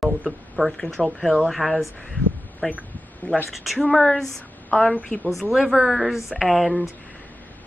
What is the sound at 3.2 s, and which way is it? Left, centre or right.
Speech, left.